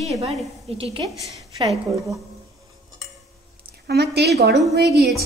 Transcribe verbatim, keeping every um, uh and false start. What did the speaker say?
এবার এটিকে ফ্রাই করব। আমার তেল গরম হয়ে গিয়েছে।